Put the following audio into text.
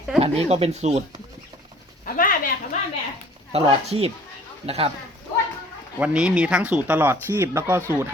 อันนี้ก็เป็นสูตร เอามาแม่เอามาแม่ ตลอดชีพนะครับ วันนี้มีทั้งสูตรตลอดชีพแล้วก็สูตร